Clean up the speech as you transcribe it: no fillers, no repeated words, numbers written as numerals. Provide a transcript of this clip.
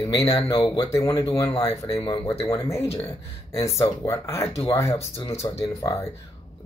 They may not know what they want to do in life or what they want to major in. And so what I do, I help students to identify